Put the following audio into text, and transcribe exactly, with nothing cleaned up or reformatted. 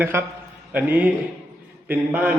นะครับ อันนี้เป็นบ้าน